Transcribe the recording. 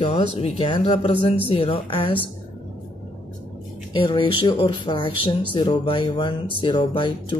Because we can represent 0 as a ratio or fraction 0 by 1, 0 by 2.